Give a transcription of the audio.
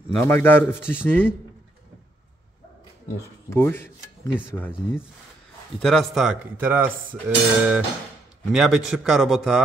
No Magda, wciśnij. Nie, puść. Nie słychać nic. I teraz tak, i teraz miała być szybka robota.